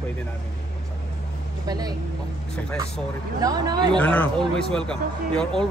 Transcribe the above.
Pwede namin sa Ibalik. So kaya sorry po. No. No, You are no. always welcome. You are always